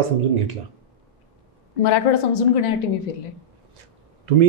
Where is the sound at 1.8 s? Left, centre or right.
Left.